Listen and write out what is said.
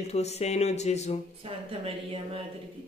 Tuo seno, Gesù. Santa Maria, Madre di